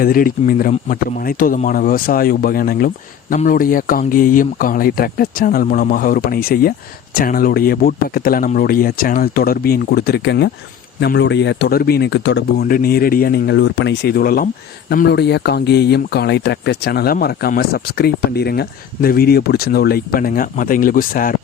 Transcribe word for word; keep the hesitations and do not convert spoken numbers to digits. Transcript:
கதிரடிக்கும் இயந்திரம் மற்றும் அனைத்து விதமான விவசாய உபகரணங்களும் நம்மளுடைய காங்கேயம் காளை டிராக்டர் சேனல் மூலமாக விற்பனை செய்ய சேனலுடைய போர்ட் பக்கத்தில் நம்மளுடைய சேனல் தொடர்பு எண் கொடுத்துருக்கேங்க. நம்மளுடைய தொடர்பு எண்ணுக்கு தொடர்பு கொண்டு நேரடியாக நீங்கள் விற்பனை செய்து கொள்ளலாம். நம்மளுடைய காங்கேயம் காளை டிராக்டர் சேனலை மறக்காமல் சப்ஸ்கிரைப் பண்ணிடுங்க. இந்த வீடியோ பிடிச்சிருந்தா லைக் பண்ணுங்கள், மற்றவங்களுக்கும் ஷேர்.